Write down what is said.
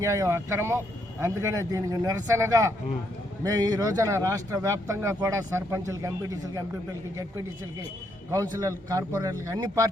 అన్యాయం, అక్రమం. అందుకనే దీనికి నిరసనగా మేము ఈ రోజున రాష్ట్ర వ్యాప్తంగా కూడా సర్పంచులకి, ఎంపీటీసీలకి, ఎంపీపీలకి, జెడ్పీటీసీలకి, కౌన్సిలర్లకి, కార్పొరేటర్లకి, అన్ని పార్టీ.